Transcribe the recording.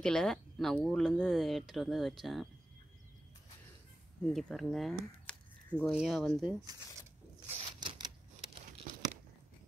நான் ஊர்லேருந்து எடுத்துகிட்டு வந்து வச்சேன். இங்கே பாருங்கள், கொய்யா வந்து.